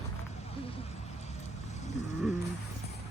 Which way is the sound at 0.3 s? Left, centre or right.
Centre.